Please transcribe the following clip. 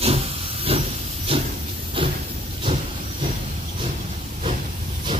(no speech)